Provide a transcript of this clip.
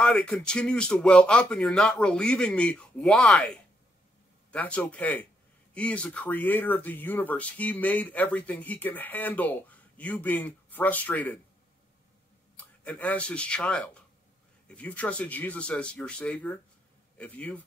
It continues to well up and you're not relieving me. Why? That's okay. He is the creator of the universe. He made everything. He can handle you being frustrated. And as his child, if you've trusted Jesus as your Savior, if you've